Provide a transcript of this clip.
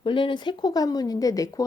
원래는 세 코가 한 문인데 네 코가.